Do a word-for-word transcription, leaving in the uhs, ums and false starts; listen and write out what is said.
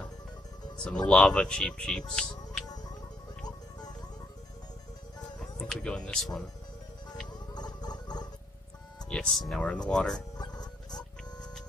Some lava Cheep Cheeps. I think we go in this one. Yes, and now we're in the water.